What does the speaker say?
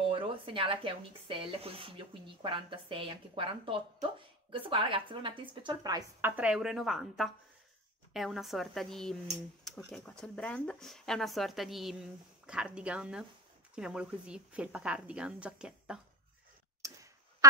Oro, segnala che è un XL, consiglio quindi 46, anche 48. Questo qua, ragazzi, ve lo metto in special price a 3,90 euro. È una sorta di, ok, qua c'è il brand, è una sorta di cardigan, chiamiamolo così, felpa cardigan, giacchetta.